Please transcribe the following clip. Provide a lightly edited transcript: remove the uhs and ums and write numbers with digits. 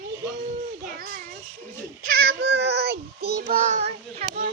খাবো দিব খাবো।